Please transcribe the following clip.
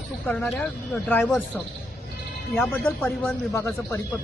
करणाऱ्या ड्रायव्हर्सचं, याबद्दल परिवहन विभागाचं परिपत्रक.